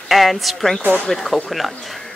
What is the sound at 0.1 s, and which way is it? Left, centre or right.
Speech, centre.